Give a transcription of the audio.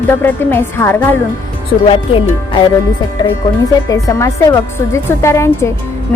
प्रतिमेस हार घालून सुरुवात केली. ऐरोली सेक्टर 19 येथे समाजसेवक सुजित सुतार यांचे.